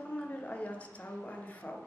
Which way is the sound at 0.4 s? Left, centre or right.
Left.